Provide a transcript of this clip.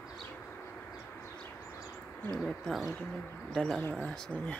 May tao din, dala ng aso niya.